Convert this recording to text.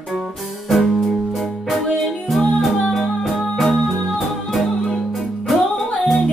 When you are alone, go and